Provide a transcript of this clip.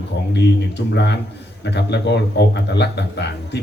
ของดีหนึ่งซุ้มร้านนะครับ แล้วก็เอาอัตลักษณ์ต่างๆ ที่